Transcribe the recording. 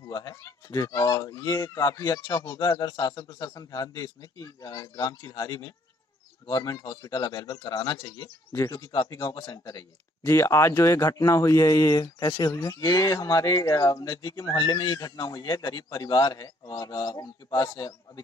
हुआ है जी। और ये काफ़ी अच्छा होगा अगर शासन प्रशासन ध्यान दे इसमें कि ग्राम चिल्हारी में government hospital available कराना चाहिए जी। क्योंकि काफ़ी गांव का सेंटर है ये। जी, आज जो ये घटना हुई है ये कैसे हुई है? ये हमारे नज़दीकी मोहल्ले में ये घटना हुई है। गरीब परिवार है और उनके पास अभी।